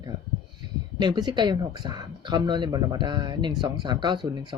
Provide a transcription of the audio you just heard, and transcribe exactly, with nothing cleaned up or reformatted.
ครับหนึ่งพฤศจิกายน หกสาม คำนวณเหรียญบนออกมาได้ หนึ่ง สอง สาม เก้า ศูนย์ หนึ่ง